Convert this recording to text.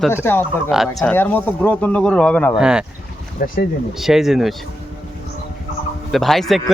আমার দরকার ভাই, আচ্ছা। কারণ এর মতো গ্রোথ অন্য গরুর হবে না ভাই। হ্যাঁ। এটা সেই জিনিস। সেই জিনিস। তো ভাই চেক।